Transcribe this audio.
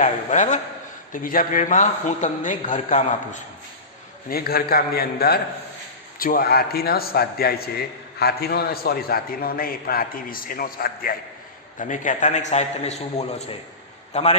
આવ્યો, બરાબર? તો બીજા પીરિયડમાં હું તમને ઘરકામ આપું છું અને એ ઘરકામની અંદર જો હાથીનો સ્વાધ્યાય છે, હાથીનો, સોરી, હાથીનો નહીં પણ હાથી વિશેનો સ્વાધ્યાય. તમે કહેતા નહીં કે સાહેબ તમે શું બોલો છો, તમારે.